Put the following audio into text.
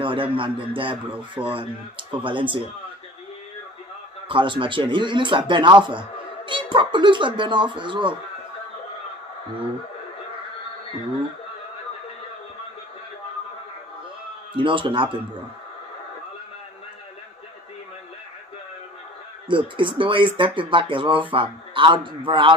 Them man, them there, bro, for Valencia. Carlos Marchena. He looks like Ben Arfa. He proper looks like Ben Arfa as well. Ooh. Ooh. You know what's gonna happen, bro. Look, it's the way he's stepping back as well, fam. Bro, how